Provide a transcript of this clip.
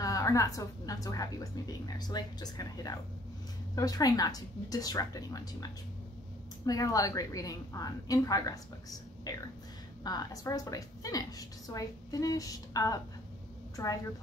Or not so happy with me being there, so they just kind of hid out. So I was trying not to disrupt anyone too much. But I got a lot of great reading on in-progress books there. As far as what I finished, so I finished up Drive Your